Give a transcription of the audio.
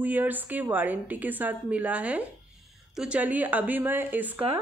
Years के warranty के साथ मिला है। तो चलिए अभी मैं इसका